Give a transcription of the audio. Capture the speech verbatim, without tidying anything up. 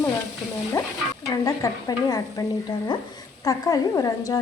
மிளகாய்க்கு மேலே ரெண்டாக கட் பண்ணி ஆட் பண்ணிட்டாங்க. தக்காளி ஒரு அஞ்சாறு.